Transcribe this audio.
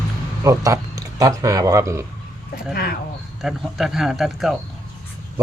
เอาตัดห้าบ่ครับ ตัดห้าออก ตัดห้า ตัดเก้า